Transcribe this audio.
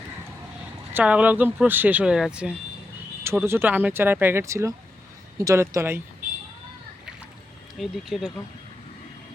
চারাগুলো একদম পুরো শেষ হয়ে গেছে। ছোট ছোট আমের চারার প্যাকেট ছিল জলের তলায়। এইদিকে দেখো।